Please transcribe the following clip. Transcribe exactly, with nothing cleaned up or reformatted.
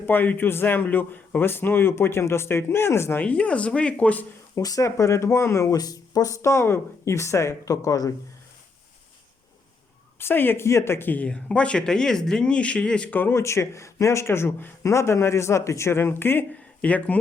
У землю весною, потім достають. Ну, я не знаю, я звик, ось усе перед вами ось поставив і все, як то кажуть. Все як є, так і є. Бачите, є длинніші, є коротші. Ну, я ж кажу, треба нарізати черенки як.